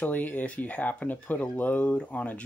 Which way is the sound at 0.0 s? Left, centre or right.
Left.